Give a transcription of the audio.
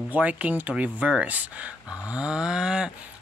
Working to reverse. Ah.